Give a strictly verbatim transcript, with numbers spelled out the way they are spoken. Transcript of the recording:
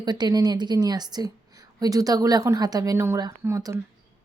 টেনে নিয়ে এদিকে নিয়ে আসছে। ওই জুতাগুলো এখন হাতাবে নোংরা মতন।